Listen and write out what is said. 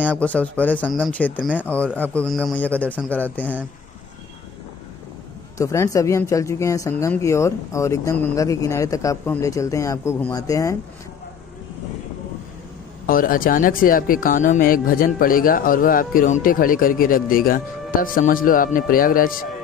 आपको सबसे पहले संगम क्षेत्र में और आपको गंगा मैया का दर्शन कराते हैं। तो फ्रेंड्स अभी हम चल चुके हैं संगम की ओर और एकदम गंगा के किनारे तक आपको हम ले चलते हैं, आपको घुमाते हैं। और अचानक से आपके कानों में एक भजन पड़ेगा और वह आपके रोंगटे खड़े करके रख देगा। तब समझ लो आपने प्रयागराज।